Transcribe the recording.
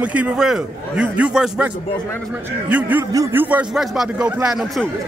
I'ma keep it real. You versus Rex. Boss management. You versus Rex about to go platinum too.